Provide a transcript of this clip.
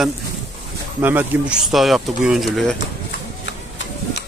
Mehmet Gümüş Usta yaptı bu öncülüğü.